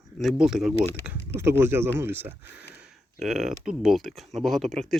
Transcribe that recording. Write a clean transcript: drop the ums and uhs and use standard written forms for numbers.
Не болтик, а гвоздик. Просто гвоздя загнув і все. Тут болтик. Набагато практичніше.